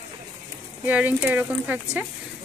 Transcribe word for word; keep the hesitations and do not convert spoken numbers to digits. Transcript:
ইয়াররিংটা এরকম থাকছে।